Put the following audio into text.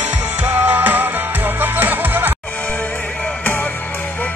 The Son of God.